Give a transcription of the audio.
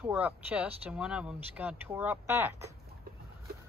Tore up chest, and one of them's got tore up back.